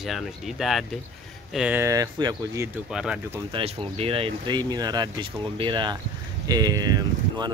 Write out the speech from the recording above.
Anos de idade. Fui acolhido com a Rádio Comunitária Chipongombira, entrei na Rádio Chipongombira no ano.